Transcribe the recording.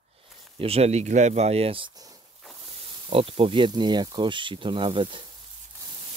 Jeżeli gleba jest odpowiedniej jakości, to nawet